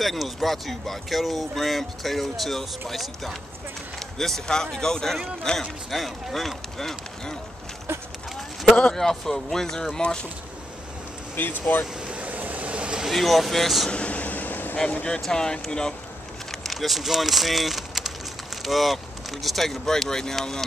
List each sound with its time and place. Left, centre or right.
0.0 s speech: centre
8.9 s speech: centre
11.3 s speech: left
12.1 s vehicle: right
13.1 s speech: centre
13.8 s vehicle: left
15.0 s speech: centre
16.6 s speech: centre